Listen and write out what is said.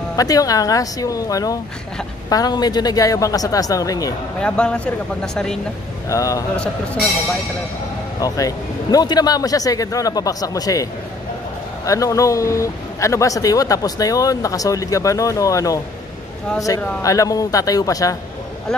Pati yung angas, yung ano, parang medyo nagyayabang ka sa taas ng ring eh. Mayabang lang, sir, kapag nasa ring na. Oo. Pero sa personal, mabait talaga. Okay. Nung tinamaan mo siya second round, napabaksak mo siya eh. Ano ba sa tingin mo? Tapos na yon, nakasolid ka ba noon o ano? Sir, alam mong tatayo pa siya? Alam.